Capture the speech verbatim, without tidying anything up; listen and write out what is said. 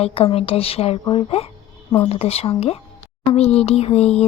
Like, comment আর share করবে বন্ধুদের সঙ্গে। আমি রেডি হয়ে।